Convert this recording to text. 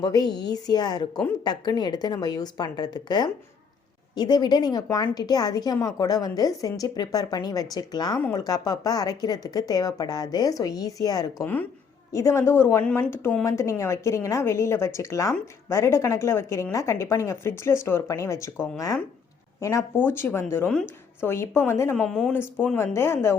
ரொம்பவே ஈஸியாக இருக்கும் டக்குன்னு எடுத்து நம்ம யூஸ் பண்ணுறதுக்கு. இதை விட நீங்கள் குவான்டிட்டி அதிகமாக கூட வந்து செஞ்சு ப்ரிப்பேர் பண்ணி வச்சுக்கலாம். உங்களுக்கு அப்பப்போ அரைக்கிறதுக்கு தேவைப்படாது. ஸோ ஈஸியாக இருக்கும். இதை வந்து ஒரு 1 மந்த் 2 மந்த் நீங்கள் வைக்கிறீங்கன்னா வெளியில் வச்சுக்கலாம். வருட கணக்கில் வைக்கிறீங்கன்னா கண்டிப்பாக நீங்கள் ஃப்ரிட்ஜில் ஸ்டோர் பண்ணி வச்சுக்கோங்க, ஏன்னா பூச்சி வந்துடும். ஸோ இப்போ வந்து நம்ம 3 ஸ்பூன் வந்து அந்த